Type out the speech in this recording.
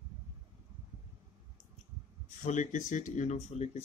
Folic acid, you know folic.